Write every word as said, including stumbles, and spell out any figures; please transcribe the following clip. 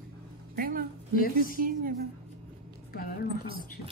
Grandma, look Yes. who's here, Grandma. But I don't know how to.